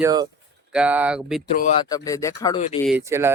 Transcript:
જો મિત્રો, આ તમને દેખાડું ને છેલ્લા.